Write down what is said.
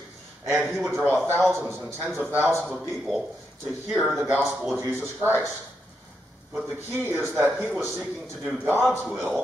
And he would draw thousands and tens of thousands of people to hear the gospel of Jesus Christ. But the key is that he was seeking to do God's will.